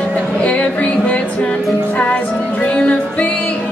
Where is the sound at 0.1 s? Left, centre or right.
Left.